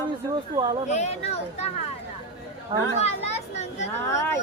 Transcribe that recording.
20 दिवस तू आला नाही. हे नव्हता हा आला. हा ना. तू आलास नंतर.